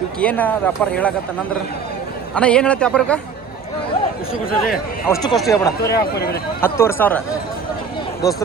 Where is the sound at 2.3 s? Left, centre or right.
Centre.